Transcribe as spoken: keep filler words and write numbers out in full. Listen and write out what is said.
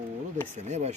Beslemeye başlıyoruz.